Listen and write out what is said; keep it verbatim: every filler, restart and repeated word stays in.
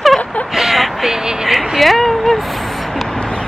Shopping. Yes.